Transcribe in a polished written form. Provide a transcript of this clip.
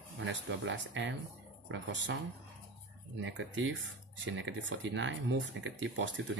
Minus 12m kurang 0, negative, sini negative 49, move negative positive to.